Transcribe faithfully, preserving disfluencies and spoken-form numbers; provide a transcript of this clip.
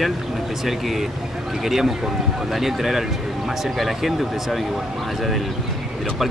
Un especial que, que queríamos con, con Daniel traer al, más cerca de la gente. Ustedes saben que, bueno, más allá del, de los parques